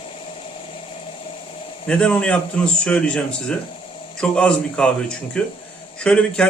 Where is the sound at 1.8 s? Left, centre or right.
Centre.